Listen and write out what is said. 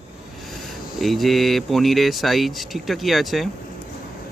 এই যে পনিরের সাইজ ঠিকঠাকই আছে।